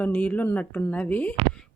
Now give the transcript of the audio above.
నీళ్ళు ఉన్నట్టున్నవి.